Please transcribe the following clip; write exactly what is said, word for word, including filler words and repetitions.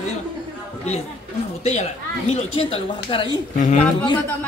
Y le, una botella, la mil ochenta le voy a sacar ahí. Uh-huh.